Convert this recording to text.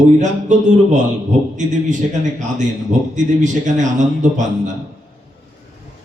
বৈরাগ্য দুর্বল, ভক্তি দেবী সেখানে কাঁদেন, ভক্তি দেবী সেখানে আনন্দ পান না।